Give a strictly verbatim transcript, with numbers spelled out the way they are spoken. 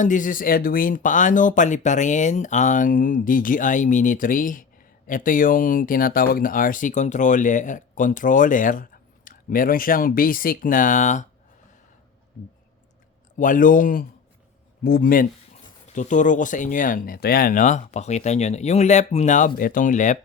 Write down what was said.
This is Edwin. Paano paliparin ang D J I Mini three? Ito yung tinatawag na R C controller. controller. Meron siyang basic na walong movement. Tuturo ko sa inyo yan. Ito yan, no? Pakita nyo. Yung left knob, itong left.